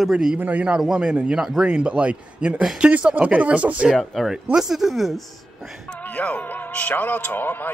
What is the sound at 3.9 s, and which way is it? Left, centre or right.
A man's voice, centre.